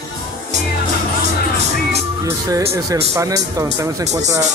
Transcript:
Y ese es el panel donde también se encuentra